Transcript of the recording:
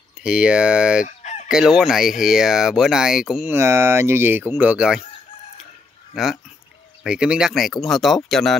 Thì cái lúa này thì bữa nay cũng như gì cũng được rồi. Đó. Thì cái miếng đất này cũng hơi tốt cho nên.